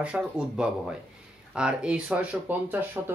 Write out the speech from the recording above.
ভাষার উদ্ভব হয়। আর এই 650 শতক।